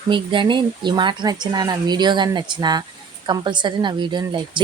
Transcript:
మీకు కానీ ఈ మాట నచ్చినా, నా వీడియో కానీ నచ్చినా కంపల్సరీ నా వీడియోని లైక్.